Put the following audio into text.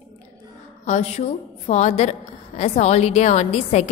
Ashu father has holiday on the 2nd.